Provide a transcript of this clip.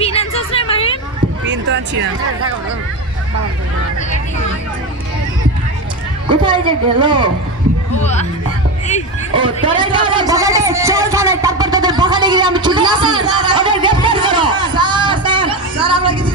Pin আনছস রে Mahin? Pin তো আনছি না। কোথায় যে গেল? ও তোরা তাহলে বখাটে, চল থানায়, তারপর তোদের বখাটে গিয়ে আমি ছুটে আসি। ওদের গ্রেফতার করো। স্যার, আমরা কিছু।